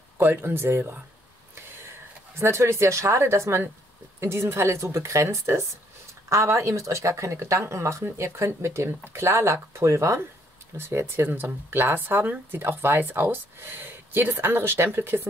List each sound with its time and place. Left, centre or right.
0.2 s speech: right
2.3 s a woman's voice: right
10.8 s speech: right